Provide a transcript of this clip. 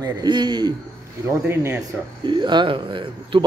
E londrinense, ó.